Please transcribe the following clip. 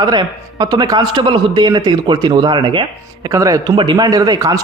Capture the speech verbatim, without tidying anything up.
ಆದರೆ ಮತ್ತೊಮ್ಮೆ ಕಾನ್ಸ್ಟೇಬಲ್ ಹುದ್ದೆಯನ್ನೇ ತೆಗೆದುಕೊಳ್ತೀನಿ ಉದಾಹರಣೆಗೆ, ಯಾಕಂದರೆ ತುಂಬ ಡಿಮ್ಯಾಂಡ್ ಇರೋದೇ.